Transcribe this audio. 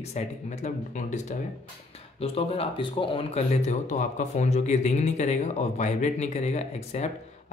Setting, मतलब do not disturb है। दोस्तों अगर आप इसको ऑन कर लेते हो तो आपका फ़ोन जो कि रिंग नहीं करेगा और वाइब्रेट नहीं करेगा, एक्सेप्ट।